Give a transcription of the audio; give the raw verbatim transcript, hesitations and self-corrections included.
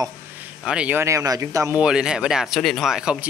Đó thì như anh em nào chúng ta mua liên hệ với Đạt số điện thoại không chín.